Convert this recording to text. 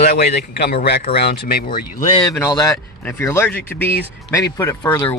That way they can come back around to maybe where you live and all that. And if you're allergic to bees, maybe put it further.